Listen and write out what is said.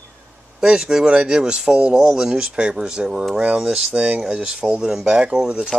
Basically what I did was fold all the newspapers that were around this thing. I just folded them back over the top.